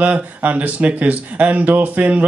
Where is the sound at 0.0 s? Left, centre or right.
Right.